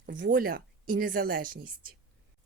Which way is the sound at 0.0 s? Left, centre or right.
Right.